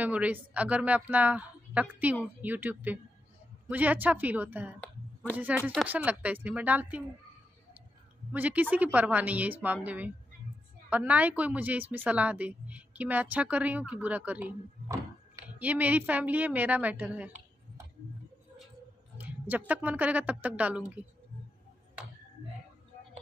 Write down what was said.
Memories अगर मैं अपना रखती हूँ यूट्यूब पे, मुझे अच्छा फील होता है, मुझे सेटिस्फेक्शन लगता है, इसलिए मैं डालती हूँ। मुझे किसी की परवाह नहीं है इस मामले में, और ना ही कोई मुझे इसमें सलाह दे कि मैं अच्छा कर रही हूँ कि बुरा कर रही हूँ। ये मेरी फैमिली है, मेरा मैटर है। जब तक मन करेगा तब तक डालूँगी।